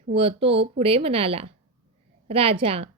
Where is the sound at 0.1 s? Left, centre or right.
Right.